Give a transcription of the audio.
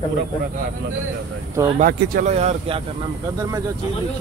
पूरा पूरा खराब करके आता है। तो बाकी चलो यार, क्या करना, मुकद्दर में जो चीज़ लिखी।